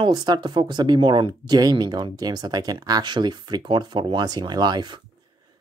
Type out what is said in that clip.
I will start to focus a bit more on gaming, on games that I can actually record for once in my life.